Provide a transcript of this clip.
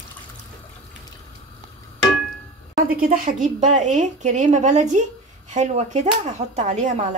بعد كده هجيب بقى إيه كريمة بلدي حلوة كده، هحط عليها معلقه.